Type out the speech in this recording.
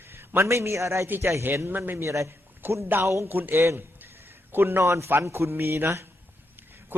มันไม่มีอะไรที่จะเห็นมันไม่มีอะไรคุณเดาของคุณเอง คุณนอนฝันคุณมีนะ